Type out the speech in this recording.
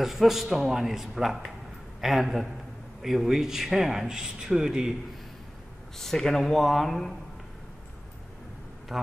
The first one is black, and if we change to the second one,